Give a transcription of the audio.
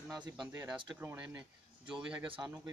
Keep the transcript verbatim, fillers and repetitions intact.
اسیں بندے اریسٹ کراؤنے نیں، جو وی ہیگا سانوں کوئی۔